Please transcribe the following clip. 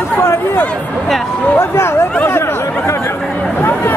Yeah.